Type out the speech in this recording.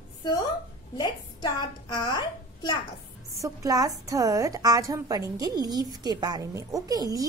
So let's start our class. So class third, आज हम पढ़ेंगे लीफ के बारे में। Okay, leaf.